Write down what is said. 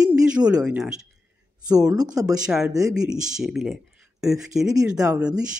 Bir rol oynar. Zorlukla başardığı bir işi bile öfkeli bir davranış.